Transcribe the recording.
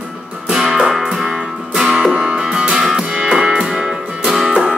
(no speech)